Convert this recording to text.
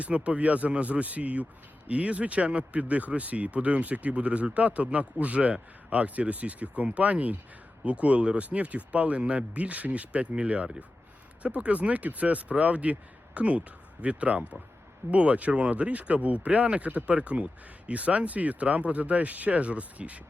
Пов'язана з Росією. І, звичайно, піддих Росії. Подивимося, який буде результат. Однак уже акції російських компаній Лукойл і Роснефті впали на більше ніж 5 мільярдів. Це показник і це справді кнут від Трампа. Була червона доріжка, був пряник, а тепер кнут. І санкції Трамп розглядає ще жорсткіші.